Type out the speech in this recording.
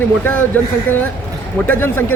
मोठ्या जनसंख्येने.